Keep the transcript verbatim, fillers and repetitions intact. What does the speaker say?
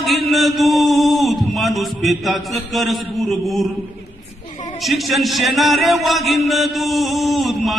वाघीण दूध, माणूस पेताच करस गुरगुर. शिक्षण शेणारे वाघीण दूध.